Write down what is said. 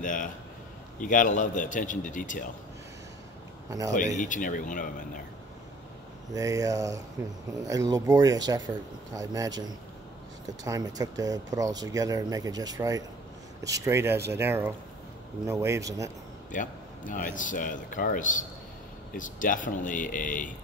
You gotta love the attention to detail. I know. Putting each and every one of them in there. They a laborious effort, I imagine. The time it took to put all this together and make it just right. It's straight as an arrow, no waves in it. Yeah. No, it's the car is definitely a